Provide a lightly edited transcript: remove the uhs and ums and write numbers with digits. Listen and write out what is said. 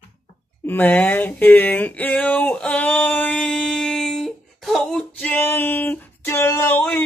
Mẹ hiền yêu ơi, thấu chăng cho lối.